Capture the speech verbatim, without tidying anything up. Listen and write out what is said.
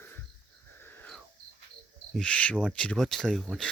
이씨, 와, 지리밭이다, 이거.